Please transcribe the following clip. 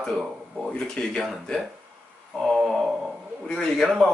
뭐 이렇게 얘기하는데 우리가 얘기하는.